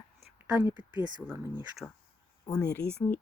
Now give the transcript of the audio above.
Таня підписувала мені, що вони різні.